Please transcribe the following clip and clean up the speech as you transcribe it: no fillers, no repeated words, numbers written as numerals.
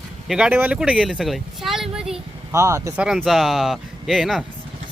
हे गाडीवाले कुठे गेले सगळे? शाळेमध्ये. हा, ते सरांचा हे आहे ना.